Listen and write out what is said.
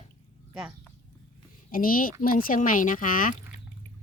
จ้ะ อันนี้เมืองเชียงใหม่นะคะ